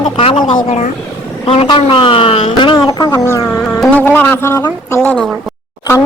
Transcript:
வந்து காதல் கைகூடும். அதை மட்டும் உங்க பணம் இருக்கும் கம்மியாகும். இன்னைக்குள்ள ராசி நிறம் வெள்ளை நிறம். கன்னி.